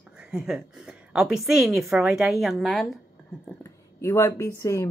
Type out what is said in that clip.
I'll be seeing you Friday, young man. You won't be seeing